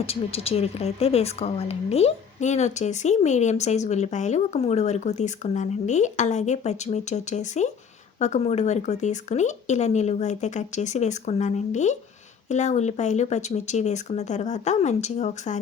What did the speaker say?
పచ్చిమిర్చి చీరికలు అయితే వేసుకోవాలండి. నేను వచ్చేసి మీడియం సైజ్ ఉల్లిపాయలు ఒక 3 వరకు తీసుకున్నానండి. అలాగే పచ్చిమిర్చి వచ్చేసి ఒక 3 వరకు తీసుకుని ఇలా నిలువుగా అయితే కట్ చేసి వేసుకున్నానండి. ఇలా ఉల్లిపాయలు పచ్చిమిర్చి వేసుకున్న తర్వాత మంచిగా ఒకసారి